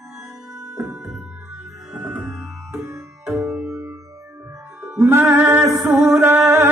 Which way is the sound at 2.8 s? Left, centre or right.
Right.